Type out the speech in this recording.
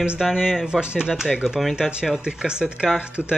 Zdanie właśnie dlatego. Pamiętacie o tych kasetkach? Tutaj.